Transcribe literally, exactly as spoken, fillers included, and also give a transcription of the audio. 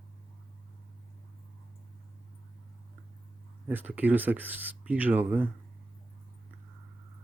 Jest to kirysek spiżowy.